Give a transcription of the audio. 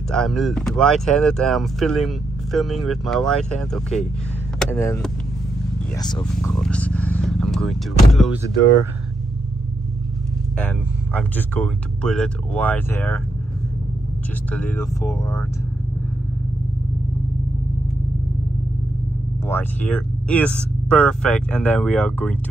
I'm right-handed and I'm filming with my right hand. Okay, and then yes, of course, I'm going to close the door and I'm just going to pull it right here, just a little forward. Right here is perfect. And then we are going to